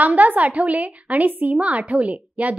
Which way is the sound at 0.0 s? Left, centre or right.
Right.